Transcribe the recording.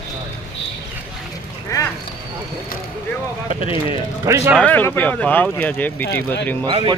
1200 રૂપિયા ભાવ થયા છે બીટી બત્રી મગફળી.